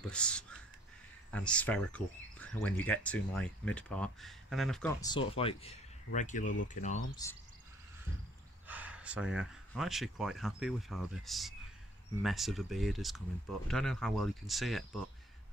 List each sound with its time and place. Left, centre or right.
0.1 s speech: centre; by 7.0 s left
7.2 s speech: centre
8.6 s speech: centre